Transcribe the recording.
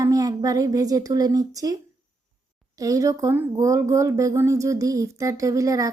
আমি একবারেই ভেজে তুলে নিচ্ছি। এই রকম গোল গোল বেগুনি যদি ইফতার টেবিলে।